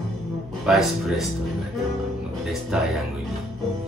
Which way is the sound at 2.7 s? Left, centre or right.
Centre.